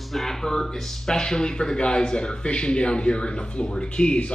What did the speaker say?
Snapper, especially for the guys that are fishing down here in the Florida Keys.